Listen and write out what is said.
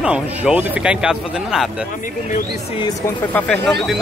Não, enjoo de ficar em casa fazendo nada. Um amigo meu disse isso quando foi pra Fernando de